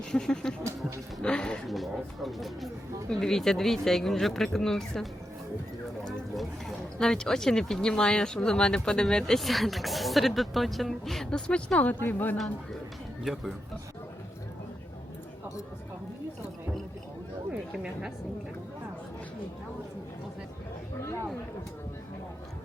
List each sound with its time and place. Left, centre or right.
0.1 s speech: centre
1.6 s speech: centre
6.3 s speech: centre
11.3 s a woman's voice: centre
13.2 s speech: centre